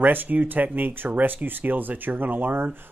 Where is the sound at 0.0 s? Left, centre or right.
Right.